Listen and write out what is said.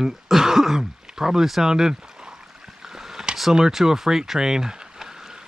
Probably sounded similar to a freight train.